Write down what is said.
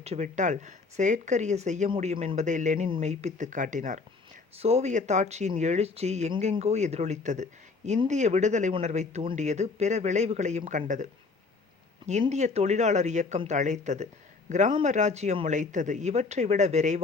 பெற்றுவிட்டால் செயற்கரிய செய்ய முடியும் என்பதை லெனின் மெய்ப்பித்துக் காட்டினார். சோவியத் ஆட்சியின் எழுச்சி எங்கெங்கோ எதிரொலித்தது. இந்திய விடுதலை உணர்வை தூண்டியது. பிற விளைவுகளையும் கண்டது. இந்திய தொழிலாளர் இயக்கம் தழைத்தது. கிராம ராஜ்யம் முளைத்தது. இவற்றை விட விரைவாக.